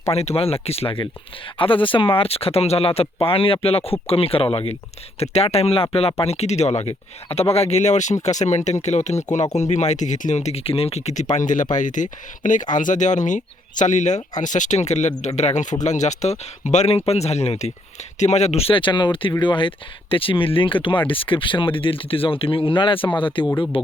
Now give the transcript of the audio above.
पाणी तुम्हाला नक्कीच लागेल. आता जसं मार्च खतम झाला, तर पाणी आपल्याला खूप कमी करावं लागेल. तर त्या टाईमला आपल्याला पाणी किती द्यावं लागेल? आता बघा, गेल्या वर्षी मी कसं मेंटेन केलं होतं, मी कोणाकडून बी माहिती घेतली नव्हती की नेमकी किती पाणी दिलं पाहिजे ते. पण एक अंदाजावर मी चालिलं आणि सस्टेन केलं ड्रॅगन फ्रूटला आणि जास्त बर्निंग पण झाली नव्हती. ती माझ्या दुसऱ्या चॅनलवरती व्हिडिओ आहेत, त्याची मी लिंक तुम्हाला डिस्क्रिप्शनमध्ये देईल. तिथे जाऊन तुम्ही उन्हाळ्याचा माझा ते व्हिडिओ बघू.